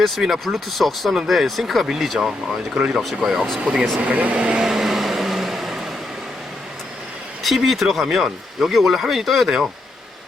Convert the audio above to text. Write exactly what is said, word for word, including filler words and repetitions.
유에스비나 블루투스 aux 썼는데 싱크가 밀리죠. 어, 이제 그럴 일 없을 거예요. aux 코딩 했으니까요. TV 들어가면 여기 원래 화면이 떠야 돼요.